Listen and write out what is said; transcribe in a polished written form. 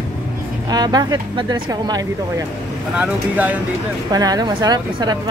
Bakit madalas ka kumain dito, kuya? Panalo bigayan dito. Panalo, masarap, masarap.